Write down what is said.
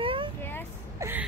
Yes.